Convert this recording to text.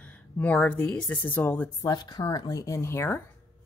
More of these. This is all that's left currently in here.